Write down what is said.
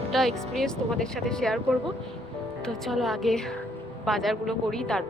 Experience তোমাদের সাথে share করব। তো চলো আগে বাজারগুলো করি, তারপর।